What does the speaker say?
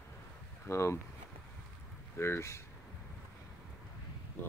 There's